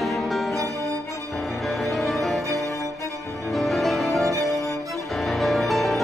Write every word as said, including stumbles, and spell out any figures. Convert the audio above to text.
(no speech)